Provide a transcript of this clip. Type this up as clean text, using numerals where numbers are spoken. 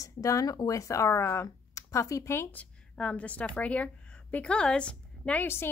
Done with our puffy paint, this stuff right here, because now you're seeing.